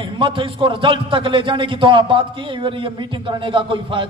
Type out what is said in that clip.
हिम्मत है इसको रिजल्ट तक ले जाने की तो आप बात की, ये मीटिंग करने का कोई फायदा।